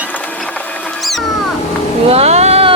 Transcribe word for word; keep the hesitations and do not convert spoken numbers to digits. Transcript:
Wow!